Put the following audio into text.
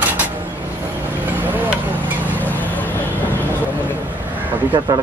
अभी का तड़का।